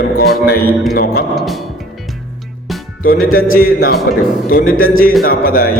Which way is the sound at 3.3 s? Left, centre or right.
Left.